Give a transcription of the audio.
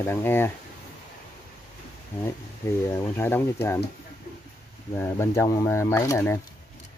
Bản E. Đấy, thì Quang Thái đóng cho anh. Và bên trong máy nè anh em.